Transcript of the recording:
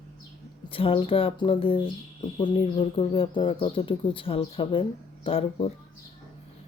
ঝালটা আপনাদের উপর নির্ভর করবে, আপনারা কতটুকু ঝাল খাবেন তার উপর।